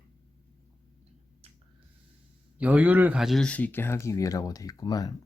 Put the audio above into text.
여유를 가질 수 있게 하기 위해라고 돼 있구만.